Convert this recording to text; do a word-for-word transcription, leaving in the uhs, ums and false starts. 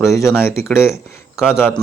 प्रयोजन आहे तिकडे का जात?